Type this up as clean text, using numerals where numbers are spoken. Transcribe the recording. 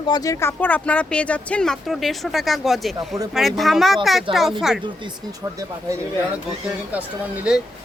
গজের কাপড় আপনারা পেয়ে যাচ্ছেন মাত্র 150 টাকা গজে, মানে ধামাকা একটা অফার। দ্রুত স্ক্রিনশট দিয়ে পাঠিয়ে দেবেন, কারণ দুই তিনজন কাস্টমার নিলে।